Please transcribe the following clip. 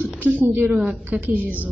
فضلت نديرو هكا كيجي زوين.